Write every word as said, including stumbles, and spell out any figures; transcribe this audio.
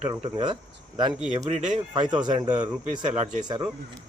ఉంటుంది కదా, దానికి everyday five thousand rupees allot చేశారు.